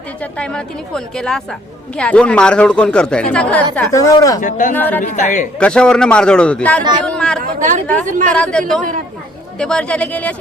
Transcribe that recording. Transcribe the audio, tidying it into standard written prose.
त्याच्या टायमाला तिने फोन केला असा घ्या. कोण मारझोड कोण करताय? तिचा घरचा नवरा तिचा. कशावरनं मारझोड होत होती? दारू पिऊन मारतो तो तिला, त्रास देतो. ते बरजाले गेली अशी.